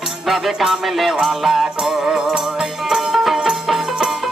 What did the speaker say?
নবী কামলেওয়ালা কই।